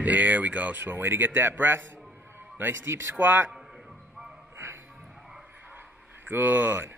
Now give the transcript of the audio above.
There we go. So one way to get that breath. Nice deep squat. Good.